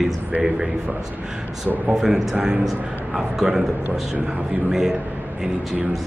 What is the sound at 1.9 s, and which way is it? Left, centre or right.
Speech, centre.